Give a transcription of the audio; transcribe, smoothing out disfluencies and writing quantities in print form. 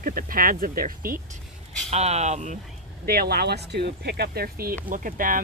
Look at the pads of their feet. They allow us to pick up their feet, look at them.